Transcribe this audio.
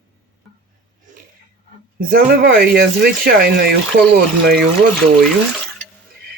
Заливаю я звичайною холодною водою.